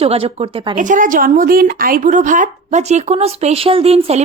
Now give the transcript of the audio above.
যোগাযোগ করতে পারেন। এছাড়া জন্মদিন, আইবুড়ো ভাত বা যে কোনো স্পেশাল দিন।